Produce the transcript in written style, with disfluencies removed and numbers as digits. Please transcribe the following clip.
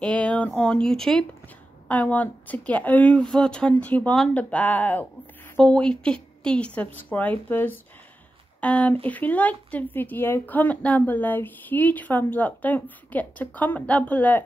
On YouTube. I want to get over 21, about 40, 50 subscribers. If you liked the video, comment down below, huge thumbs up. Don't forget to comment down below.